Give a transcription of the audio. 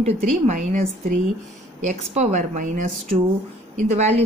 Into 3 minus 3 x power minus 2. இந்த value.